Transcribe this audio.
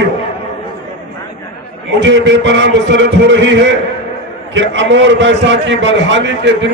मुझे बेपनाह मुसर्रत हो रही है कि अमोर बैसाखी बदहाली के दिन।